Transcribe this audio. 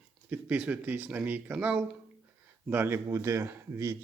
Підписуйтесь на мій канал. Далі буде відео.